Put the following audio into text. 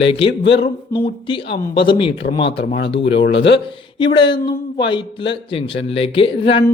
വെറും 150 മീറ്റർ മാത്രമാണ് ദൂരമുള്ളത്. ഇവിടെ നിന്നും വൈറ്റില ജംഗ്ഷനിലേക്ക് 2